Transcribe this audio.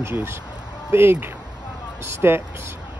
Big steps.